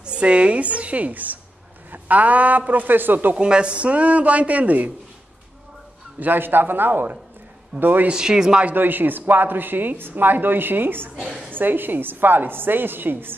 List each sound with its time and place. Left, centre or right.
0.0 s a man's voice: right
3.3 s a man's voice: right
6.1 s a woman's voice: right
8.1 s speech: centre
8.7 s a woman's voice: right